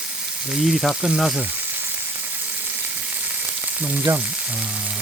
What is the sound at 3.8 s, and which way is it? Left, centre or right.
Frying, right.